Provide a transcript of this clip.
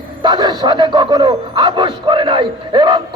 তাদের সাথে কখনো আপোষ করে নাই এবং।